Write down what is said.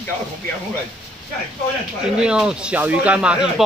今天用小鱼干马蹄。